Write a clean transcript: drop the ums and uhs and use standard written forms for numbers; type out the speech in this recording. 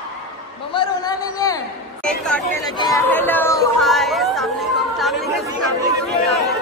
मम्मा रोना नहीं है। केक काटने लगे हैं। हेलो हाय अस्सलाम वालेकुम, अस्सलाम वालेकुम, अस्सलाम वालेकुम।